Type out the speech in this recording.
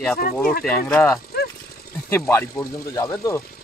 এত বড় ট্যাংরা বাড়ি পর্যন্ত যাবে তো?